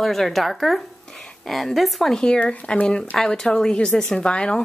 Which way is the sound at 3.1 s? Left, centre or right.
Centre.